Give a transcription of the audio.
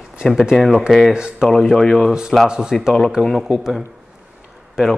Siempre tienen lo que es todos los yoyos, lazos y todo lo que uno ocupe. Pero